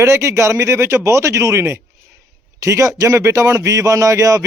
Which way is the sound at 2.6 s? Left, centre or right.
Right.